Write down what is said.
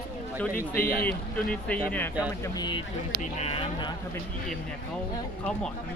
จุลินทรีย์เนี่ยก็มันจะมีจุลินทรีย์น้ำนะถ้าเป็น EM เนี่ยเขาเหมาะสำ